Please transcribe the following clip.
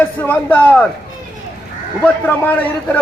இயேசு வந்தார். உபத்திரமான இருக்கிற.